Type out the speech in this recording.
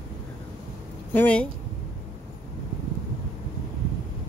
Mimi.